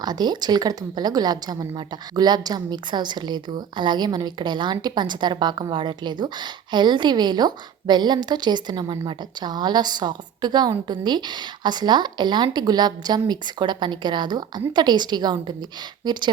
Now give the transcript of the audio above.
అదే చిలకడ దుంపల గులాబ్ జామ్ అనమాట. గులాబ్ జామ్ మిక్స్ అవసరం లేదు. అలాగే మనం ఇక్కడ ఎలాంటి పంచదార పాకం వాడట్లేదు. హెల్తీ వేలో బెల్లంతో చేస్తున్నాం అనమాట. చాలా సాఫ్ట్గా ఉంటుంది. అసలు ఎలాంటి గులాబ్ జామ్ మిక్స్ కూడా పనికిరాదు, అంత టేస్టీగా ఉంటుంది. మీరు.